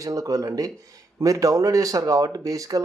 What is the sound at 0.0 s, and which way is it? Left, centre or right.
Speech, right.